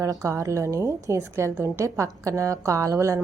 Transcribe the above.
కారులోని తీసుకెళ్తుంటే పక్కన కాలువలు.